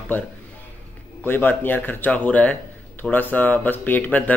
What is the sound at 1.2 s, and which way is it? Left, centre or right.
Speech, left.